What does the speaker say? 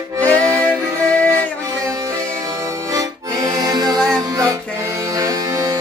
Every day I'm camping in the land of Canaan.